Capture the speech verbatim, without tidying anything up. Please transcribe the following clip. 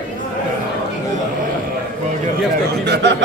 Well, gift that keeps giving.